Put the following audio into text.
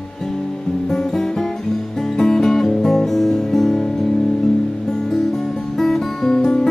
(no speech)